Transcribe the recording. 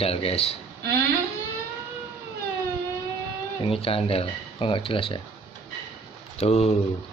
Guys. Ini kandal, kok nggak jelas ya? Tuh.